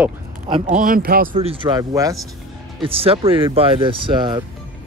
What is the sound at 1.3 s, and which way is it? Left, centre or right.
Speech, centre.